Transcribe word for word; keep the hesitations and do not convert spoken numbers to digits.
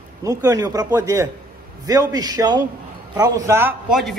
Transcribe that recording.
No canil para poder ver o bichão, para usar, pode vir.